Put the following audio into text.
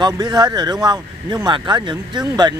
Con biết hết rồi đúng không? Nhưng mà có những chứng bệnh.